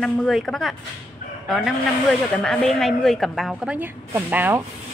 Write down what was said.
50 các bác ạ. Đó, 550 cho cái mã B20 cẩm báo các bác nhé, cẩm báo.